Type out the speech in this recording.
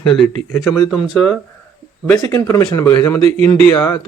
Nationality, ह्याच्यामध्ये तुमचं basic information बघा. ह्याच्यामध्ये इंडिया.